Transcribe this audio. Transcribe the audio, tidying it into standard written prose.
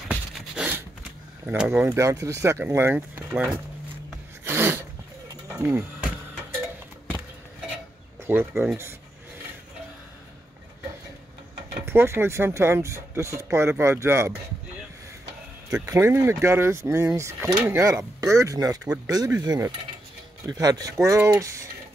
We're now going down to the second length. Poor things. Unfortunately, sometimes this is part of our job. The cleaning the gutters means cleaning out a bird's nest with babies in it. We've had squirrels.